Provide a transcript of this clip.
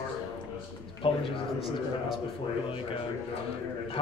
Apologies if this has been asked before, but like,